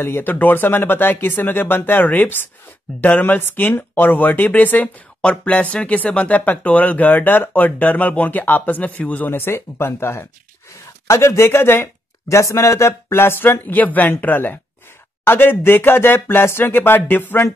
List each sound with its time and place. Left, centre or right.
0.0 s speech: left
12.3 s speech: left